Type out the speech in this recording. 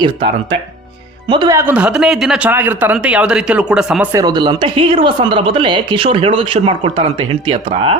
ಇರ್ತಾರಂತೆ. ಮದುವೆ ಆಗೊಂದು 15 ದಿನ ಚೆನ್ನಾಗಿರ್ತಾರಂತೆ, ಯಾವುದೇ ರೀತಿಯಲ್ಲೂ ಕೂಡ ಸಮಸ್ಯೆ ಇರೋದಿಲ್ಲ ಅಂತೆ. ಹೀಗಿರುವ ಸಂದರ್ಭದಲ್ಲೇ ಕಿಶೋರ್ ಹೇಳೋದಕ್ಕೆ ಶುರು ಮಾಡ್ಕೊಳ್ತಾರಂತೆ ಹೆಂಡತಿ ಹತ್ರ.